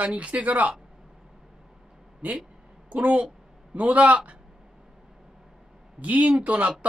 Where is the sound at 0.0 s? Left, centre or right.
Right.